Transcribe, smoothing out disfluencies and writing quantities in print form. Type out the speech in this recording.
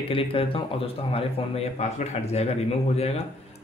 Click करता हूँ और दोस्तों हमारे फ़ोन में यह पासवर्ड हट जाएगा, रिमूव हो जाएगा।